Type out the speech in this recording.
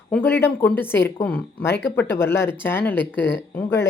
உங்களிடம் கொண்டு சேர்க்கும் மறைக்கப்பட்ட வரலாறு சேனலுக்கு உங்களை.